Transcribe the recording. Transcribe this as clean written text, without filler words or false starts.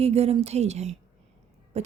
ઘી ગરમ થઈ જાય.